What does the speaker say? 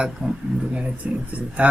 என்று நினைச்சு.